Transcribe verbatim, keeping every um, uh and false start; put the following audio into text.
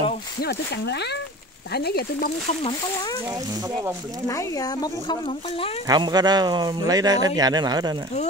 Nhưng mà tôi cần lá. Tại nãy giờ tôi bông không mà không có lá. Không có bông được. Nãy giờ bông không mà không có lá. Không có đó, lấy đó đến nhà nó nở ra nè.